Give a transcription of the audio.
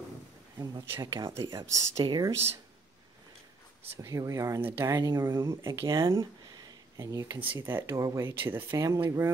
And we'll check out the upstairs. So here we are in the dining room again, and you can see that doorway to the family room.